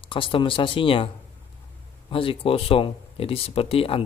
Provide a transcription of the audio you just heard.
Kustomisasinya masih kosong, jadi seperti.